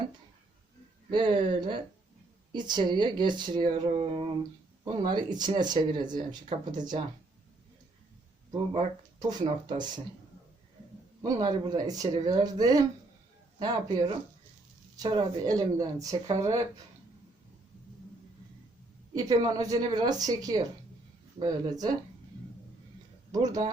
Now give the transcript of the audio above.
Böyle içeriye geçiriyorum. Bunları içine çevireceğim. Şimdi kapatacağım. Bu bak puf noktası. Bunları burada içeri verdim. Ne yapıyorum? Çorabı elimden çıkarıp ipimin ucunu biraz çekiyorum. Böylece. Buradan.